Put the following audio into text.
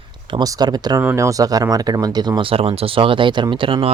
नमस्कार मित्रांनो, नेवासा कार मार्केटमध्ये तुम्हा सर्वांचं स्वागत आहे. तर मित्रांनो,